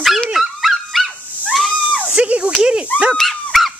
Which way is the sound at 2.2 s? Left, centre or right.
Right.